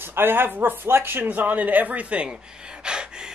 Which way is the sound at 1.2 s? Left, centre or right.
Right.